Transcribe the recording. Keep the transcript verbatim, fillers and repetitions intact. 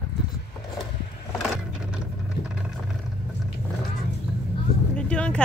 What are you doing,